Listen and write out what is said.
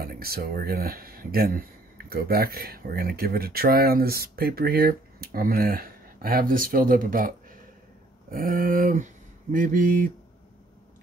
So we're gonna, again, go back. We're gonna give it a try on this paper here. I have this filled up about maybe